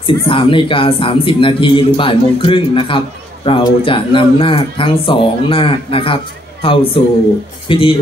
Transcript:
13:30 น.หรือบ่ายโมงครึ่งนะครับเราจะนำนาคทั้งสองนาคนะครับเข้าสู่พิธี